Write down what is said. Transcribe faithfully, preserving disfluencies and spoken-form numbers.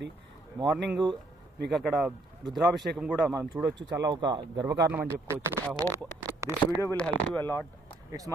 Morning మీకు అక్కడ రుద్రాభిషేకం కూడా మనం చూడొచ్చు. చాలా ఒక గర్వకారణం అని చెప్పుకోవచ్చు. I hope this video will help you a lot. It's.